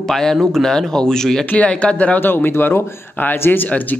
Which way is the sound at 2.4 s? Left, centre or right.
Left.